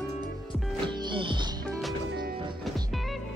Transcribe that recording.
Oh.